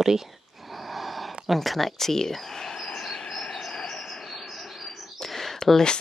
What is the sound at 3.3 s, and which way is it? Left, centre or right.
Cricket, left.